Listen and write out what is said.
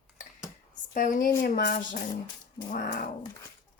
Spełnienie marzeń. Wow.